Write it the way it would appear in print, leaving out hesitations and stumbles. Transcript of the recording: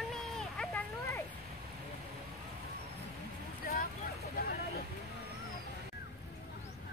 มีอันนั้นด้วย